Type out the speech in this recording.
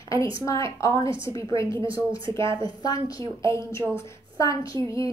And it's my honour to be bringing us all together. Thank you, angels. Thank you,